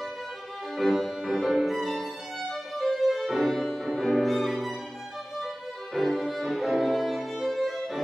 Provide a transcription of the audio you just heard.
(no speech)